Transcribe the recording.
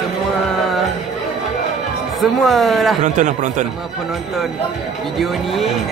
Semua lah. Penonton lah, penonton. Semua penonton video ni.